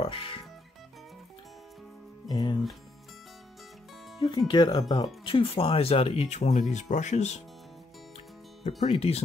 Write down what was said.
Brush. And you can get about 2 flies out of each one of these brushes. They're pretty decent.